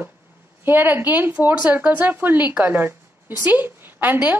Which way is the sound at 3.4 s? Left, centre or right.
Right.